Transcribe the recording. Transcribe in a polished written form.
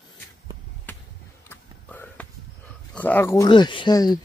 Aku.